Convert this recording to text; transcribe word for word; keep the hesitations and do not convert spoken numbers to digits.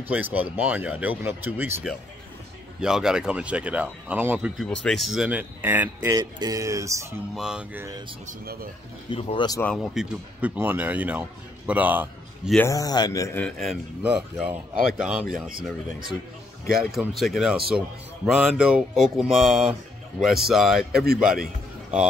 Place called the Barnyard. They opened up two weeks ago. Y'all gotta come and check it out. I don't want to put people's faces in it, and it is humongous. It's another beautiful restaurant. I want people people on there, you know. But uh, yeah, and, and, and look, y'all, I like the ambiance and everything. So you gotta come and check it out. So Rondo, Oklahoma, West Side, everybody. Uh,